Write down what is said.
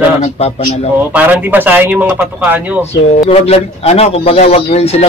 Nagpapanalo. Oo, parang di masayang yung mga patuka nyo. So, wag lang, ano, kumbaga wag rin sila.